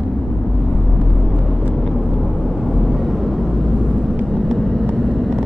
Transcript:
(no speech)